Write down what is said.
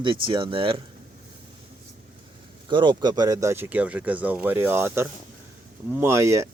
Кондиціонер. Коробка передач, як я вже казав, варіатор. Має.